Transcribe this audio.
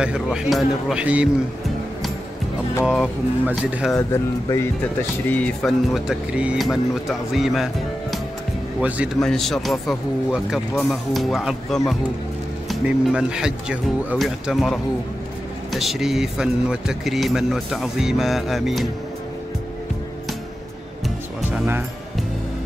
Bismillahirrahmanirrahim. Allahumma zid hadzal baita tashrifan wa takriman wa ta'zima, wa zid man syarrafahu wa karramahu wa 'azzamahu mimman hajjahu aw i'tamarahu tashrifan wa takriman wa ta'zima. Amin. Suasana.